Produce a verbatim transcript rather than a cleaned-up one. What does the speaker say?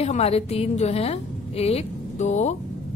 हमारे तीन जो हैं, एक दो।